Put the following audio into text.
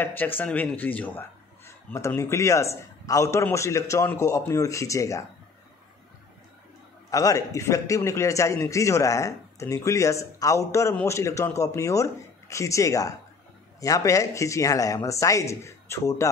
Attraction भी increase होगा, मतलब nucleus outer most electron को अपनी ओर खींचेगा। अगर effective nuclear charge increase हो रहा है तो nucleus outer most electron को अपनी ओर खींचेगा। यहाँ पे है, खींच के यहाँ लाया, मतलब साइज छोटा।